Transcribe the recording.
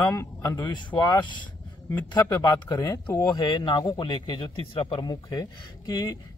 हम अंधविश्वास मिथ्या पे बात करें तो वो है नागों को लेके, जो तीसरा प्रमुख है कि।